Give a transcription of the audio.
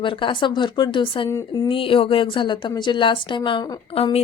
बरं का. असं भरपूर दिवसांनी योगायोग झाला होता. म्हणजे लास्ट टाईम आम्ही.